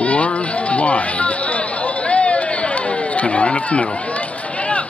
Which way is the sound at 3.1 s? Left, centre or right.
Left.